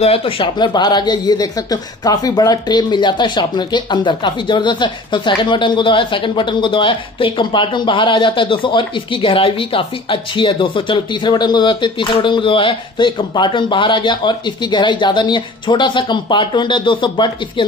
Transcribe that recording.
दबाया तो शार्पनर बाहर आ गया। ये देख सकते हो काफी बड़ा ट्रे मिल जाता है शार्पनर के अंदर, काफी जबरदस्त है। तो सेकंड बटन को दबाया, सेकंड बटन को दबाया तो एक कंपार्टमेंट बाहर आ जाता है दोस्तों, और इसकी गहराई भी काफी अच्छी है दोस्तों। चलो तीसरे बटन को दबाते हैं, तीसरे बटन को दबाया तो एक कंपार्टमेंट बाहर आ गया और इसकी गहराई ज्यादा नहीं है, छोटा सा कंपार्टमेंट है दोस्तों, बट इसके